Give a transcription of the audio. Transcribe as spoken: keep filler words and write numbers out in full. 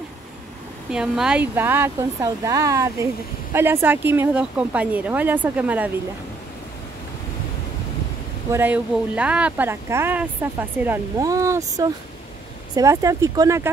Minha mãe vai com saudades. Olha só aqui meus dois companheiros. Olha só que maravilha. Agora eu vou lá para casa fazer o almoço. Sebastián ficou na casa.